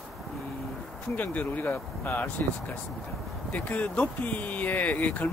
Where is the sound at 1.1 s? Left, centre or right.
Left.